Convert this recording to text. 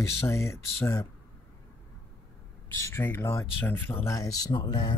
They say it's street lights or anything like that. It's not there.